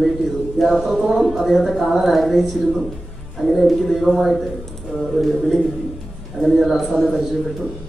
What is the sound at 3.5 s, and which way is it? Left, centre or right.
A man's voice, centre.